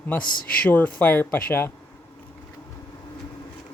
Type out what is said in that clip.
Mas surefire pa siya.